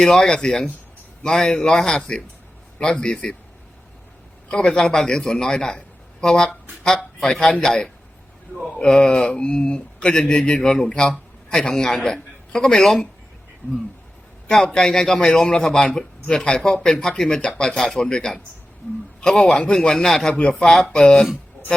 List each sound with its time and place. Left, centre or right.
0.0 s a man's voice: centre
4.7 s a man's voice: centre
13.6 s speech: left
14.4 s a man's voice: centre